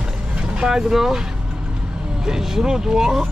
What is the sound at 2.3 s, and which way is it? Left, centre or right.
Speech, centre.